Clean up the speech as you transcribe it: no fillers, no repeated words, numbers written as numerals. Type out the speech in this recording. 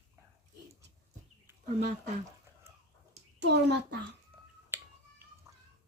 তোর মাথা। তোর মাথা।